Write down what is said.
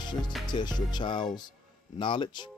To test your child's knowledge.